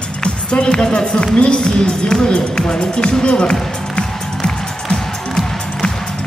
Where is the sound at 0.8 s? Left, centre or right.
Left.